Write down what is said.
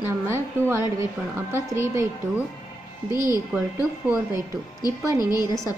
நம்ம 2ஆல் டிவைட் பண்ணோம். அப்போ 3 by 2 b equal to 4 by 2. இப்போ நீங்கள் இதை.